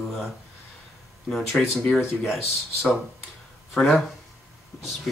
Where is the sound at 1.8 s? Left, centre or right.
Centre.